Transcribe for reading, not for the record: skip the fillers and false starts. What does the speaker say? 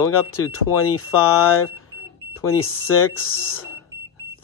Going up to 25, 26,